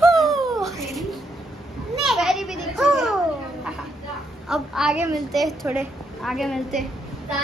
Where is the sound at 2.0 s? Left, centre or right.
Centre.